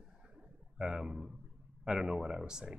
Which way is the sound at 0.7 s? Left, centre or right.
Centre.